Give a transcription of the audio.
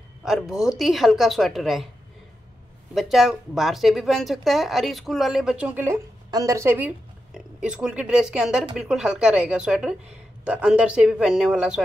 और बहुत ही हल्का स्वेटर है, बच्चा बाहर से भी पहन सकता है और स्कूल वाले बच्चों के लिए अंदर से भी, स्कूल की ड्रेस के अंदर बिल्कुल हल्का रहेगा स्वेटर, तो अंदर से भी पहनने वाला स्वेटर।